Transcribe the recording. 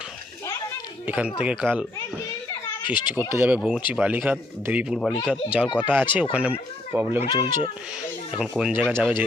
এখান থেকে কাল ফিস্টি করতে যাবে বৌচি বালিঘাট, দেবীপুর বালিঘাট যাওয়ার কথা আছে, ওখানে প্রবলেম চলছে, এখন কোন জায়গায় যাবে।